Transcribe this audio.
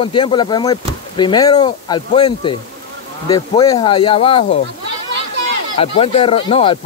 Con tiempo le podemos ir primero al puente, después allá abajo, al puente de no, al